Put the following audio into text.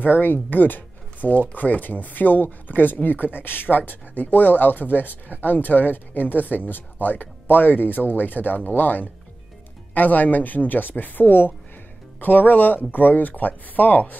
Very good for creating fuel because you can extract the oil out of this and turn it into things like biodiesel later down the line. As I mentioned just before, chlorella grows quite fast.